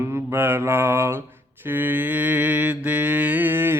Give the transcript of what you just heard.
বেলা চেয়ে।